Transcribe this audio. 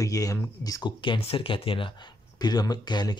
ये हम जिसको कैंसर कहते हैं ना, फिर हम कह लें।